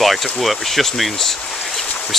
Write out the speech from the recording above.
At work, which just means we